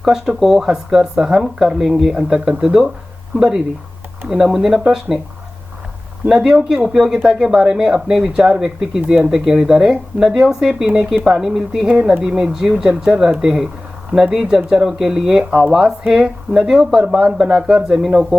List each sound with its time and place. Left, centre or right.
0.0 s speech: centre
6.2 s speech: centre